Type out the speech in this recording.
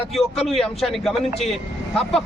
ప్రతి ఒక్కరూ ఈ అంశాన్ని గమనించి తప్పకుండా.